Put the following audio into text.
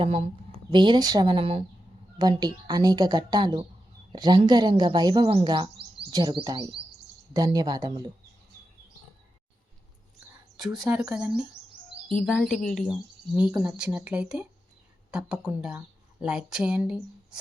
క్రమం, వేదశ్రవణము వంటి అనేక ఘట్టాలు రంగరంగ వైభవంగా జరుగుతాయి. ధన్యవాదములు. చూశారు కదండి, ఇవాల్టి వీడియో మీకు నచ్చినట్లయితే తప్పకుండా లైక్ చేయండి.